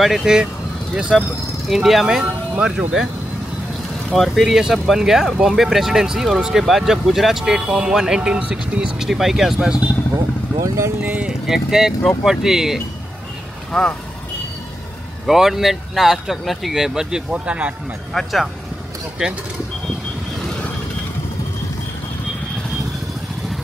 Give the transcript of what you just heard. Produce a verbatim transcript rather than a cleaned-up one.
थे, ये सब इंडिया में मर्ज हो गए और फिर ये सब बन गया बॉम्बे प्रेसिडेंसी। और उसके बाद जब गुजरात स्टेट फॉर्म हुआ nineteen sixty sixty five के आसपास। ગોંડલની એકેય પ્રોપર્ટી हाँ ગવર્મેન્ટના હસ્તક નથી ગઈ, બધી પોતાના હાથમાં છે. अच्छा, ओके।